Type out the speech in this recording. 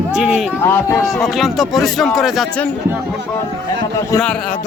যিনি অক্লান্ত পরিশ্রম করে যাচ্ছেন, ওনার।